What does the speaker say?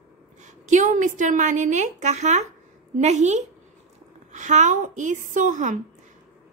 क्यों मिस्टर माने ने कहा नहीं। How is Soham?